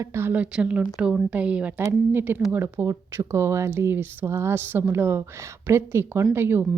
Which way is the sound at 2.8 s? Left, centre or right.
Right.